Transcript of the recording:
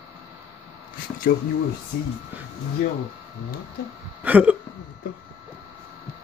Yo, UFC. Yo, what the?